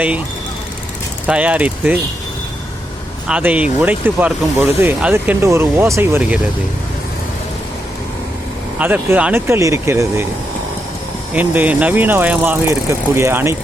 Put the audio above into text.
தயாரித்து அதை உடைத்து பார்க்கும் பொழுது அதுக்கென்று ஒரு ஓசை வருகிறது. அதற்கு அணுக்கள் இருக்கிறது என்று நவீனமயமாக இருக்கக்கூடிய அனைத்து.